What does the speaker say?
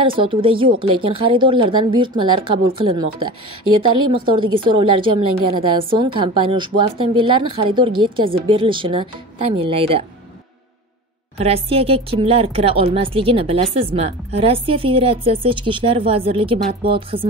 Sotuvda yo'q, lekin xaridorlardan buyurtmalar qabul qilinmoqda. Yetarli miqdordagi so'rovlar jamlanganidan so'ng kompaniya ushbu avtomobillarni xaridorga yetkazib berilishini ta'minlaydi. Rossiyaga kimlar kira olmasligini bilasizmi? Rossiya Federatsiyasi Ichki ishlar vazirligi matbuot xizmati.